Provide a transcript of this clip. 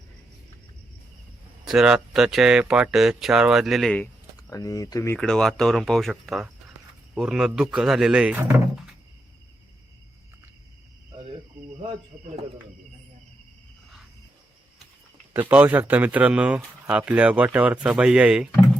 तर आत्ताच्या पहाटे 4 वाजलेले आहे आणि तुम्ही इकडं वातावरण पाहू शकता, पूर्ण दुःख झालेलं आहे. तर पाहू शकता मित्रांनो, हा आपल्या गोट्यावरचा भैया आहे.